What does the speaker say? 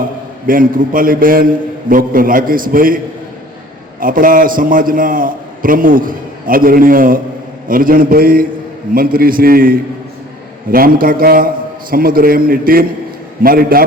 બેન કૃપાલીબેન, ડૉક્ટર રાકેશભાઈ, આપણા સમાજના પ્રમુખ આદરણીય અર્જણભાઈ, મંત્રી શ્રી રામકાકા, સમગ્ર એમની ટીમ, મારી.